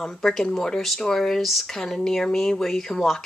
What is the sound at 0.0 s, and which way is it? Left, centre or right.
Speech, centre.